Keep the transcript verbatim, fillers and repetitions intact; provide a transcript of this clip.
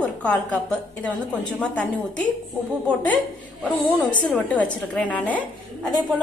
ஒரு கால் கப்பு. இதை வந்து கொஞ்சமாக தண்ணி ஊற்றி உப்பு போட்டு ஒரு மூணு விசில் விட்டு வச்சிருக்கிறேன் நான். அதே போல்.